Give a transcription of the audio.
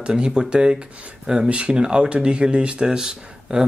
Een hypotheek, misschien een auto die geleased is.